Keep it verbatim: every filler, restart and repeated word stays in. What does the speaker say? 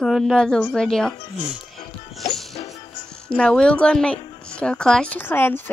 To another video. Now we're gonna make a Clash of Clans